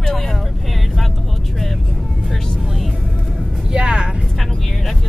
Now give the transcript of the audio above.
Really unprepared about the whole trip, personally. Yeah. It's kind of weird. I feel